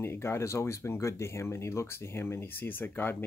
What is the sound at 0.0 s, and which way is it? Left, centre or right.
Speech, left.